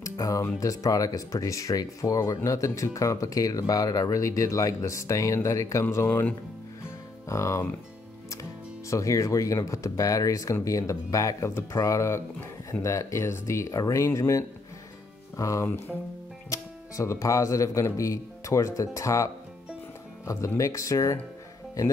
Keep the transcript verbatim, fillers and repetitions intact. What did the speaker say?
Um, this product is pretty straightforward, nothing too complicated about it. I really did like the stand that it comes on. Um, so here's where you're gonna put the battery. It's gonna be in the back of the product, and that is the arrangement. Um, so the positive gonna be towards the top of the mixer. And